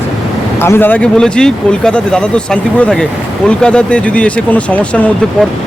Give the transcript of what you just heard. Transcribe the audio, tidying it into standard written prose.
আমি দাদাকে বলেছি কলকাতাতে, দাদা তো শান্তিপুরে থাকে, কলকাতাতে যদি এসে কোনো সমস্যার মধ্যে।